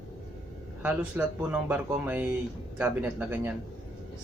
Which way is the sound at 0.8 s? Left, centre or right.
Centre.